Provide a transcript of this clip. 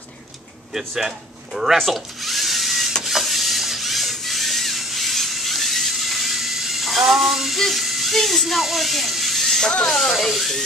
Get set. Wrestle. This thing's not working. Oh.